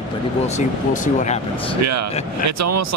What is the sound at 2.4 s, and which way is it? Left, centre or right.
Speech, right.